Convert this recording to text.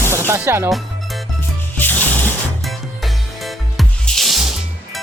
Sa taas siya, no?